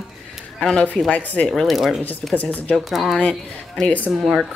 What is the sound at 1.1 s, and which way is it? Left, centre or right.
Speech, left.